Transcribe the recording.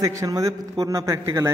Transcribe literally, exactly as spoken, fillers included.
सेक्शनमध्ये पूर्ण प्रॅक्टिकल आहे.